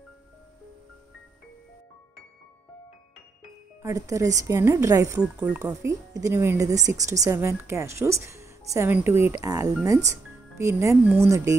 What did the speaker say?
അടുത്ത റെസിപ്പിയാണ് dry fruit cold coffee. ഇതിന് വേണ്ടത് 6 to 7 cashews, 7 to 8 almonds, പിന്നെ 3.